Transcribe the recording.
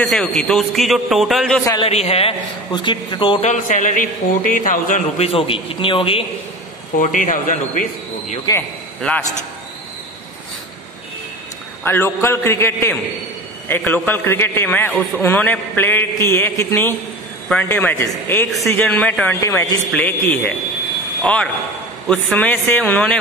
Save की, तो उसकी जो टोटल जो सैलरी है उसकी total salary 40,000 rupees होगी। कितनी होगी? 40,000 रुपीज होगी। Okay, last, a local cricket team, एक local cricket team है, उन्होंने प्ले की है कितनी? 20 मैचेस, एक सीजन में 20 मैचेस प्ले की है और उसमें से उन्होंने